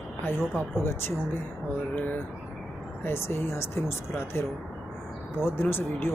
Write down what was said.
I hope आप लोग अच्छे होंगे और ऐसे ही हंसते मुस्कुराते रहो। बहुत दिनों से वीडियो।